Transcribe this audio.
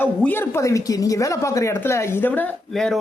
உயர் பதவிக்கு நீங்கள் வேலை பார்க்குற இடத்துல இதை விட வேற.